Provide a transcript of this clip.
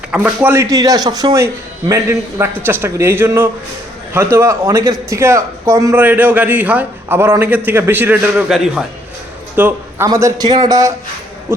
আমরা কোয়ালিটিটা সবসময় মেনটেন রাখতে চেষ্টা করি। এই জন্য হয়তোবা অনেকের থেকে কম রেটেও গাড়ি হয়, আবার অনেকের থেকে বেশি রেটেরও গাড়ি হয়। তো আমাদের ঠিকানাটা।